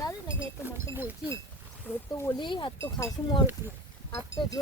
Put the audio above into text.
ને કે તો મને તો બોલશી રોજ તો બોલી, આજ તો ખાસું મોડું થયું. આજ તો જો.